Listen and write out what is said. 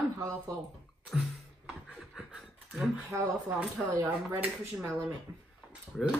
I'm hella full. I'm hella full. I'm telling you, I'm already pushing my limit. Really?